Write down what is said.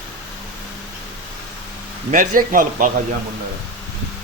Mercek mi alıp bakacağım bunlara?